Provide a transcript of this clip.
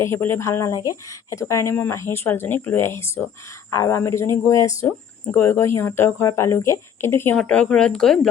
আহিবলৈ ভাল নালাগে, সেইটো কাৰণে মোৰ মাহীৰ ছোৱালীজনীক লৈ আহিছোঁ। আৰু আমি দুজনী গৈ আছোঁ, গৈ গৈ সিহঁতৰ ঘৰ পালোঁগৈ। কিন্তু সিহঁতৰ ঘৰত গৈ।